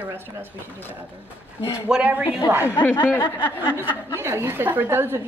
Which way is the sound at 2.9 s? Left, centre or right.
Left.